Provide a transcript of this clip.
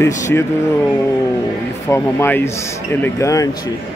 Vestido de forma mais elegante.